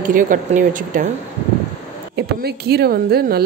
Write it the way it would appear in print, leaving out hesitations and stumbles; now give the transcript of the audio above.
கீரையும் கட் பண்ணி வச்சுக்கிட்டேன். எப்போவுமே கீரை வந்து நல்லா